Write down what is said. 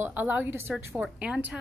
Allow you to search for